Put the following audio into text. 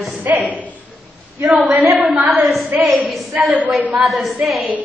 Day. You know, whenever Mother's Day, we celebrate Mother's Day.